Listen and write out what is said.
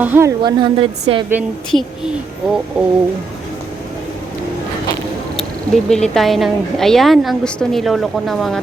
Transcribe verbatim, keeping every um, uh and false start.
Mahal, one hundred seventy. Oo. Bibili tayo ng, ayan, ang gusto ni lolo ko na mga